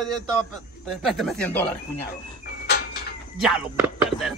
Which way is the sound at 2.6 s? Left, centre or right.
Left.